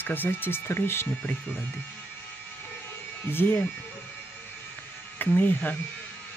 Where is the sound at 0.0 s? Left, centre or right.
Left.